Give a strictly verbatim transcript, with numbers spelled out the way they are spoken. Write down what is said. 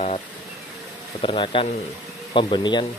Peternakan pembenihan.